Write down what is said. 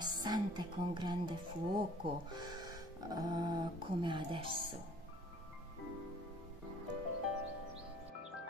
Sente con grande fuoco come adesso.